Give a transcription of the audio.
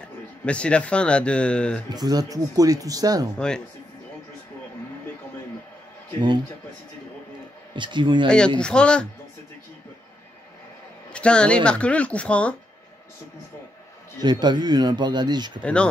Mais c'est la fin là de. Il faudra tout coller tout ça, alors. Ouais. Bon. Est-ce qu'ils vont y arriver? Ah, il y a un coup franc là. Putain, allez, marque-le le coup franc, hein. J'avais pas vu, on n'a pas regardé jusqu'à Mais non.